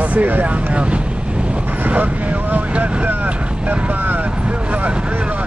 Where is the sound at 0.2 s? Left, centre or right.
Right.